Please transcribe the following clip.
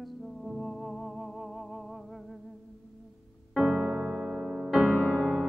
Sein.